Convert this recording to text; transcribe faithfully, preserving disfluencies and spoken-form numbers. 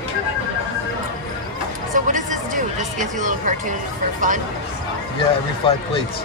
So what does this do? Just gives you a little cartoon for fun? Yeah, every five plates.